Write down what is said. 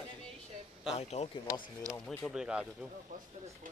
Ah, então ok. Nossa, Mirão, muito obrigado, viu?